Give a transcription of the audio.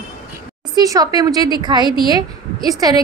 इसी शॉप पे मुझे दिखाई दिए इस तरह।